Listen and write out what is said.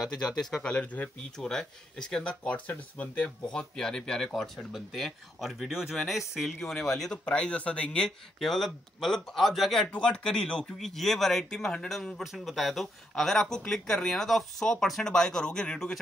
जाते जाते इसका कलर जो है पीच हो रहा है। इसके अंदर कॉट सेट्स बनते हैं, बहुत प्यारे प्यारे कॉट सेट बनते हैं। और वीडियो जो है ना ये सेल की होने वाली है, तो प्राइस ऐसा देंगे कि मतलब आप जाके add to cart कर ही लो, क्योंकि ये वैरायटी में 101% बताया तो अगर आपको क्लिक कर रही है ना तो आप 100% बाय करोगे। रेटों के।